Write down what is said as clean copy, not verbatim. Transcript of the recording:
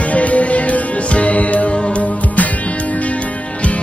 Is for sale.